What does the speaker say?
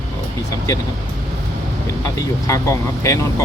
ปี37นะครับ เป็นพระที่อยู่คากล่องครับแท้นอนกล่อง